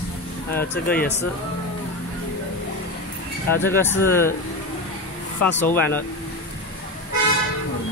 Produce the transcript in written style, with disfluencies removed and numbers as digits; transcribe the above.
这个也是，这个是放手腕的。